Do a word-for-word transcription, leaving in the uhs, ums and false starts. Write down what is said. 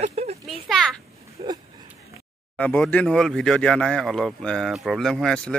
মিছা। বহুত দিন হ'ল ভিডিঅ' দিয়া নাই, অলপ প্ৰব্লেম হৈ আছিলে।